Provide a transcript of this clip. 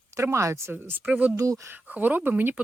Тримаються. З приводу хвороби мені.